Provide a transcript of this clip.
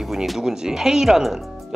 이분이 누군지. 테이라는.